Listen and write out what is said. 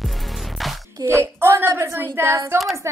¿Qué onda, personitas? ¿Cómo están?